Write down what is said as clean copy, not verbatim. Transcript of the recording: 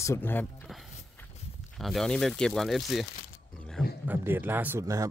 สุดนะครับ เดี๋ยวนี้ไปเก็บก่อน FC นี่นะครับ อัปเดตล่าสุดนะครับ